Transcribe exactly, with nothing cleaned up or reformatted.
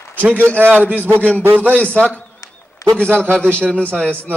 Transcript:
Çünkü eğer biz bugün buradaysak bu güzel kardeşlerimin sayesinde.